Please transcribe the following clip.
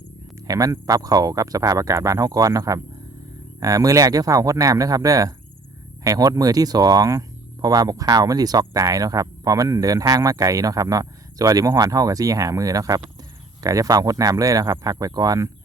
ให้มันปรับเข้ากับสภาพอากาศบ้านเฮาก่อนเนาะครับ มื้อแรกจะเฝ้ารดน้ำนะครับเด้อ ให้รดมื้อที่สองเพราะว่าบักพร้าวมันสิซอกตายเนาะครับเพราะมันเดินทางมาไกลเนาะครับเนาะสวัสดีมาฮอดเฮาก็4-5มื้อเนาะครับ ก็จะเฝ้ารดน้ำเลยนะครับพักไว้ก่อน